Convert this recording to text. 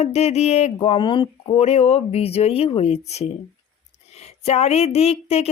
মধ্যে দিয়ে গমন করেও বিজয়ী হয়েছে। চারিদিক থেকে।